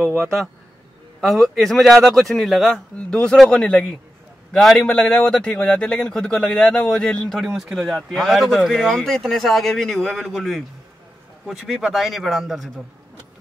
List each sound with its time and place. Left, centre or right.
0.0 s a man's voice: right
1.2 s a man's voice: centre
7.4 s speech: centre